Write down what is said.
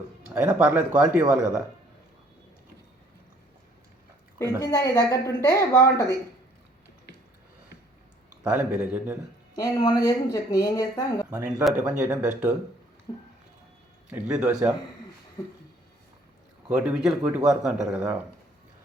అయినా పర్లేదు, క్వాలిటీ ఇవ్వాలి కదా. పెంచిన దానికి తగ్గట్టుంటే బాగుంటుంది. తాలింపు వేయలే చట్నీలు. నేను మొన్న చేసిన చట్నీ ఏం చేస్తాం ఇంకా. మన ఇంట్లో టిఫిన్ చేయడం బెస్ట్. ఇడ్లీ దోశ కోటి విద్యలు కూటి కొరకు అంటారు కదా.